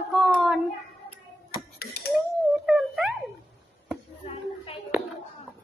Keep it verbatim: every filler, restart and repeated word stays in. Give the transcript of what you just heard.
ก่อน นี่ตื่นเต้น